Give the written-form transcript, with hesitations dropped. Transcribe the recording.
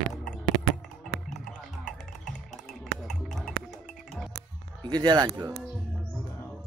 Pinggir jalan, Jo.